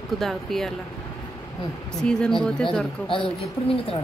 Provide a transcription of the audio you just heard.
తాగిపియాల. Season పోతే దొరకవు. ఎప్పుడు మింగుతున్నాడు.